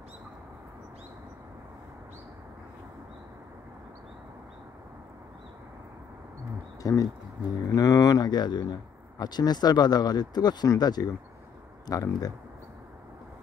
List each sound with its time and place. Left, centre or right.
6.8 s speech: left
7.7 s speech: left